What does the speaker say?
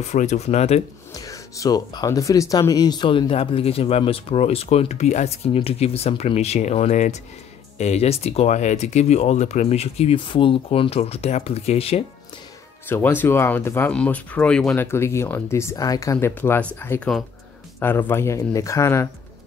Afraid of nothing. So on the first time installing the application VMOS Pro, it's going to be asking you to give you some permission on it. Just to go ahead to give you all the permission, give you full control to the application. So once you are on the VMOS Pro, you want to click on this icon, the plus icon right over here in the corner.